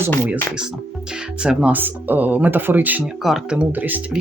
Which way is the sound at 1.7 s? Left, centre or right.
Right.